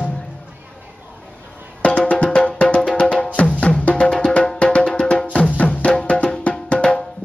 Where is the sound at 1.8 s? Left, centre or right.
Left.